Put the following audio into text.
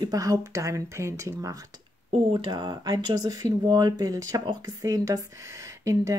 Überhaupt Diamond Painting macht. Oder ein Josephine Wall Bild. Ich habe auch gesehen, dass in der